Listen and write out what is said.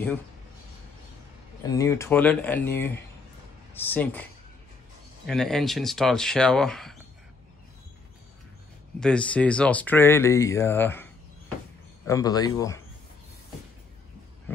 A new toilet and new sink and an ancient style shower. This is Australia. Unbelievable.